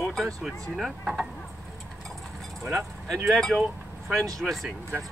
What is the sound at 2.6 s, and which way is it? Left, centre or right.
Speech, centre.